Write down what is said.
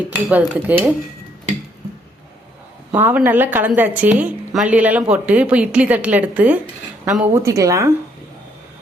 இட்லி பதத்துக்கு மாவு நல்லா கலந்தாச்சு. மல்லியிலெல்லாம் போட்டு இப்போ இட்லி தட்டில் எடுத்து நம்ம ஊற்றிக்கலாம்.